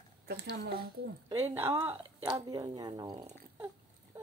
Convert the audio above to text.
Tong sama melengkung. Lain awa abilnya no.